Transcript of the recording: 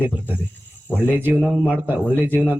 ಬರ್ತದೆ. ಒಳ್ಳೆ ಜೀವನ ಮಾಡ್ತಾ ಒಳ್ಳೆ ಜೀವನ.